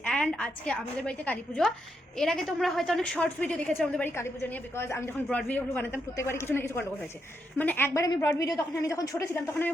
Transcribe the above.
And আজকে আমাদের বাড়িতে কালী পুজো। এর আগে তোমরা হয়তো অনেক শর্টস ভিডিও দেখেছো আমাদের বাড়ি কালী পুজো নিয়ে, because আমি যখন ব্রড ভিডিওগুলো বানাতাম প্রত্যেকবারই কিছু না কিছু গন্ডগোল হয়েছে। মানে একবার আমি ব্রড ভিডিও, তখন আমি যখন ছোটো ছিলাম তখন আমি